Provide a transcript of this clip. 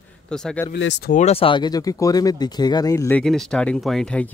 तो सगर विलेज थोड़ा सा आगे, जो कि कोरे में दिखेगा नहीं, लेकिन स्टार्टिंग पॉइंट है।